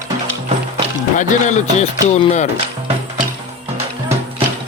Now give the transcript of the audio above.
భజనలు చేస్తూ ఉన్నారు.